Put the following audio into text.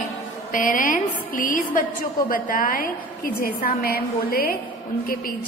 Parents please बच्चों को बताएं कि जैसा मैम बोले उनके पीछे।